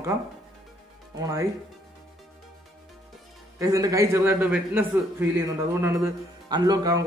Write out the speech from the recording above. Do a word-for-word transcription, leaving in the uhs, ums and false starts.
നോക്കാം, ഓണായി. ഗൈസ്, എന്റെ കൈ ചെറുതായിട്ട് വെറ്റ്നെസ് ഫീൽ ചെയ്യുന്നുണ്ട്, അതുകൊണ്ടാണിത് അൺലോക്ക് ആവാൻ.